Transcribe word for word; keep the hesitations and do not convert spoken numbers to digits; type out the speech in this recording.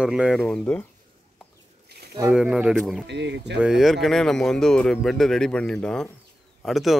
ஒரு லேயர் வந்து அது என்ன ரெடி பண்ணும். இப்போ ஏற்கனவே நம்ம வந்து ஒரு பெட்டு ரெடி பண்ணிட்டோம். அடுத்து.